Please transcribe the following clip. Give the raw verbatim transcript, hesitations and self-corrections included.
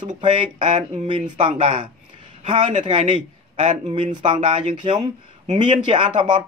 Page Admin Standard។ ហើយនៅថ្ងៃនេះ Admin Standard យើងខ្ញុំមានជាអត្ថបទ